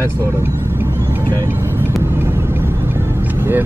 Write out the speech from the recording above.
Photo. Okay.